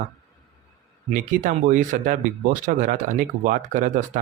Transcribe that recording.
निकी तांबोळी सध्या बिग बॉसच्या घरात अनेक वाद करत असताना.